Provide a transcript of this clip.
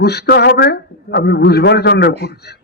বুঝতে হবে, আমি বুঝবার জন্য বলছি।